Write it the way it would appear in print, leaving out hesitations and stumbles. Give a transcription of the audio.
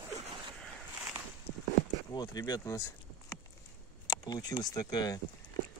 Вот, ребята, у нас получилась такая.